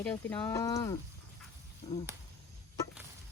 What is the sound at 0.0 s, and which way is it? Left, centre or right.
Speech, centre.